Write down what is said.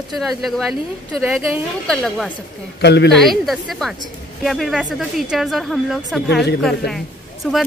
बच्चों ने आज लगवा ली है, जो रह गए हैं वो कल लगवा सकते हैं। कल भी टाइम 10 से 5। या फिर वैसे तो टीचर्स और हम लोग सब हेल्प कर रहे हैं। सुबह।